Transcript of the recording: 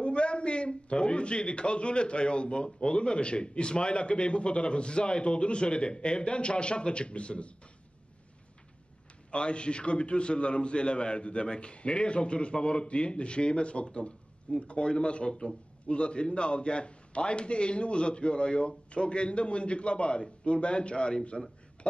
Bu ben miyim? Tabii. Olur şeydi kazulet ayol bu. Olur mu öyle şey? İsmail Hakkı Bey bu fotoğrafın size ait olduğunu söyledi. Evden çarşafla çıkmışsınız. Ay şişko bütün sırlarımızı ele verdi demek. Nereye soktunuz Pavarotti'yi? Şeyime soktum. Koynuma soktum. Uzat elini de al gel. Ay bir de elini uzatıyor ayol. Sok elini de mıncıkla bari. Dur ben çağırayım sana.